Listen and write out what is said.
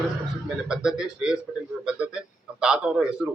ಕಾಂಗ್ರೆಸ್ ಪಕ್ಷದ ಮೇಲೆ ಬದ್ಧತೆ, ಶ್ರೇಯಸ್ ಪಟೇಲ್ ಅವರ ಬದ್ಧತೆ, ನಮ್ಮ ತಾತ ಅವರ ಹೆಸರು.